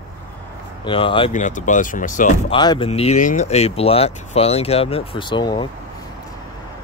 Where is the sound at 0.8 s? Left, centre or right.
Centre.